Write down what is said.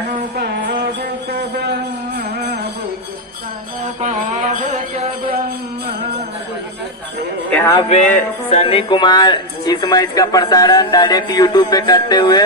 यहाँ पे सनी कुमार इस मैच का प्रसारण डायरेक्ट यूट्यूब पे करते हुए।